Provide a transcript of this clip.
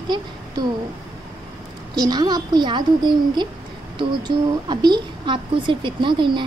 ठीक है, तो ये नाम आपको याद हो गए होंगे। तो जो अभी आपको सिर्फ इतना करना।